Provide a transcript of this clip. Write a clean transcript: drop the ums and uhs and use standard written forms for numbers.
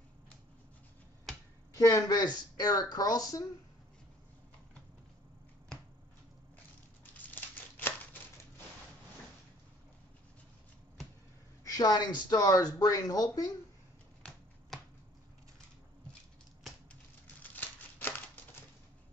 Canvas, Erik Karlsson. Shining Stars, Braden Holtby.